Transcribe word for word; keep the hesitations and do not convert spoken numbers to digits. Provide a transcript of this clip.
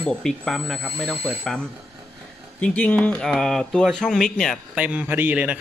ระบบ big pump นะครับ ไม่ต้องเปิดปั๊ม จริงๆตัวช่อง mix เนี่ยเต็มพอดีเลยนะครับ